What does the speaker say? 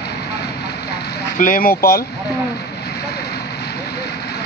Flame opal.